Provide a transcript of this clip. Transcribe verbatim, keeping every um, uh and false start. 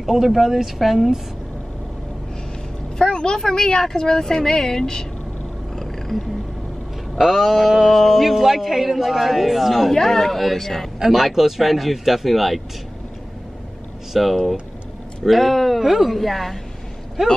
Older brother's friends. For well, for me, yeah, because we're the same age. Oh yeah. Mm-hmm. Oh. You've liked Hayden's friends? yeah. No, they're like old as hell. Okay. My close friends you've definitely liked. So, really? Oh, Who? Yeah. Who?